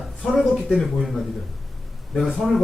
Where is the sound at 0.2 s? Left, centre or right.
Centre.